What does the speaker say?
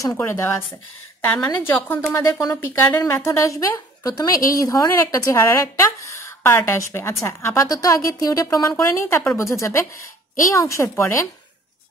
করে দেওয়া আছে। তার মানে যখন তোমাদের কোনো পিকার্ডের মেথড আসবে, প্রথমে এই ধরনের একটা চেহারার একটা পার্ট আসবে। আচ্ছা, আপাতত আগে থিওরি প্রমাণ করে নিই, তারপর বোঝা যাবে। এই অংশের পরে।